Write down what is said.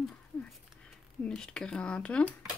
Nicht gerade.